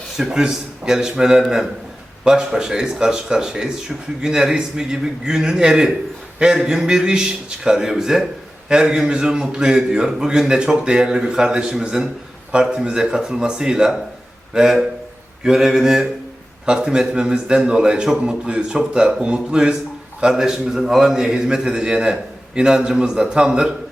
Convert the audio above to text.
Sürpriz gelişmelerle baş başayız, karşı karşıyayız. Şükrü Güner'i ismi gibi günün eri. Her gün bir iş çıkarıyor bize. Her gün bizi mutlu ediyor. Bugün de çok değerli bir kardeşimizin partimize katılmasıyla ve görevini takdim etmemizden dolayı çok mutluyuz, çok da umutluyuz. Kardeşimizin Alanya'ya hizmet edeceğine inancımız da tamdır.